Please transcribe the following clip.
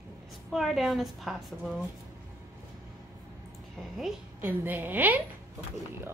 As far down as possible. Okay, and then hopefully you all